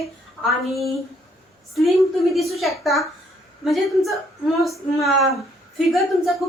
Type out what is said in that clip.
आणि स्लिम तुम्ही दिसू शकता. म्हणजे तुमचं फिगर तुमचा खूप.